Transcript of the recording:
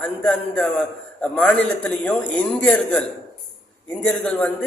அந்த அந்த மாநிலத்திலையும் இந்தியர்கள் வந்து.